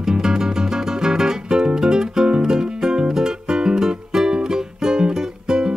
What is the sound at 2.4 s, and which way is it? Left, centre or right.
Music, right.